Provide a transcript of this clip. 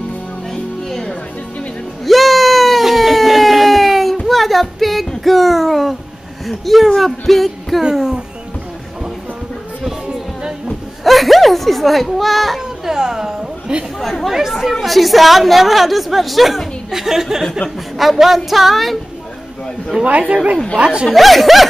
Thank you. Yay! What a big girl. You're a big girl. She's like, what? No. She said, I've never had this much sugar at one time. Why is everybody watching me?